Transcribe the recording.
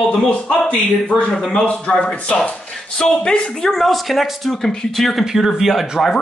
The most updated version of the mouse driver itself. So basically, your mouse connects to your computer via a driver.